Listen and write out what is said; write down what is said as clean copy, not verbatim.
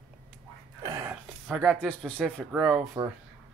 I got this Pacific Grove for